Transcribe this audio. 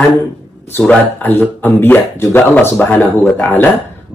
Surat Al-Anbiya juga Allah Subhanahu wa taala.